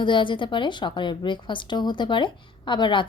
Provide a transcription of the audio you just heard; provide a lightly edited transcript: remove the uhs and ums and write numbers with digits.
দেওয়া যেতে পারে, সকালের ব্রেকফাস্টও হতে পারে, আবার রাত।